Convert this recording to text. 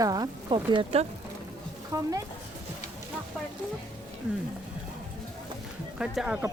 Ja, probiert. Komm mit. Mach bei Fuß. เขาจะเอากระ